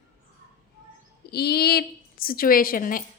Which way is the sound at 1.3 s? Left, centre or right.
Left.